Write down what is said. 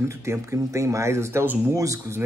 Muito tempo que não tem mais, até os músicos, né?